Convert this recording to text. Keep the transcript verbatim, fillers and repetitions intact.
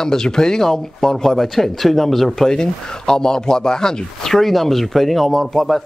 Numbers repeating, I'll multiply by ten. Two numbers are repeating, I'll multiply by a hundred. Three numbers repeating, I'll multiply by